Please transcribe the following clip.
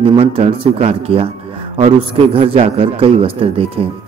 निमंत्रण स्वीकार किया और उसके घर जाकर कई वस्त्र देखे।